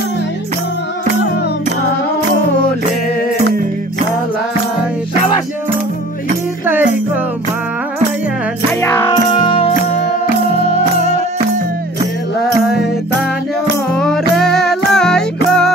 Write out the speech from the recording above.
माउले मलाई हितैको मायाले रेलाई तान्यो रेलाइको।